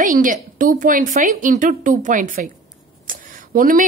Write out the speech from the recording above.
இங்க 2.5 into 2.5 ஒண்ணுமே.